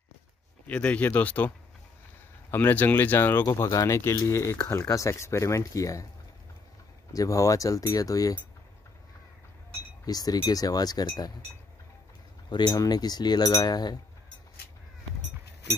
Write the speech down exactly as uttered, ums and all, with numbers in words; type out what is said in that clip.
ये देखिए दोस्तों, हमने जंगली जानवरों को भगाने के लिए एक हल्का सा एक्सपेरिमेंट किया है। जब हवा चलती है तो ये इस तरीके से आवाज़ करता है। और ये हमने किस लिए लगाया है?